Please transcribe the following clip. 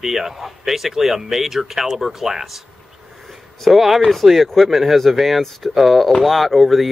Be basically a major caliber class. So obviously equipment has advanced a lot over the